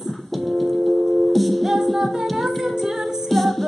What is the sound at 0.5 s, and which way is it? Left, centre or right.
Music, centre.